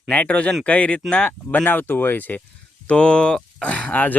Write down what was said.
Nitrogen કઈ રીતના બનાવતું હોય છે. તો આ.